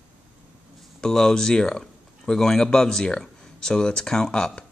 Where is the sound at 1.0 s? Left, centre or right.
Centre.